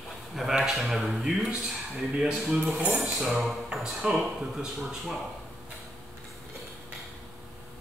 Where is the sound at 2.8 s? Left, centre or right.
Right.